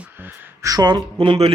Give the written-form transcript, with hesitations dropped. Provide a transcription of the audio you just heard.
Şu an bunun böyle